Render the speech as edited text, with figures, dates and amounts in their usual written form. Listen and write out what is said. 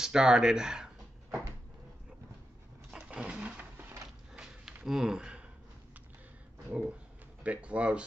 Started. Oh, bit close.